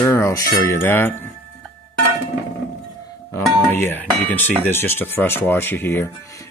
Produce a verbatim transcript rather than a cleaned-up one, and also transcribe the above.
I'll show you that. Uh, yeah, you can see there's just a thrust washer here.